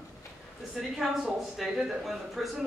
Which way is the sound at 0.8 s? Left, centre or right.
Centre.